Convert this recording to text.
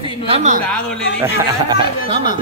Si no es jurado, le dije ya. Cama.